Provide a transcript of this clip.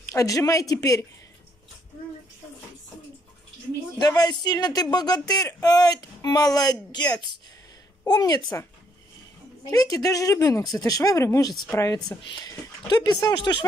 Отжимай теперь. Давай сильно, ты богатырь. Ай, молодец. Умница. Видите, даже ребенок с этой шваброй может справиться. Кто писал, что швабра